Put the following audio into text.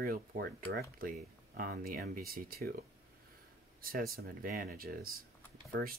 Serial port directly on the MBC2. This has some advantages. First